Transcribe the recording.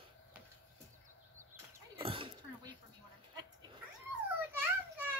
Why do you guys always turn away from me when I'm trying to take pictures?